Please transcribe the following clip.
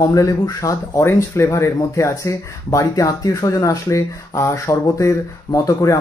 কমলালেবুর স্বাদ, orange flavour এর মধ্যে আছে। বাড়িতে আত্মীয় স্বজন আসলে শরবতের মতো করে।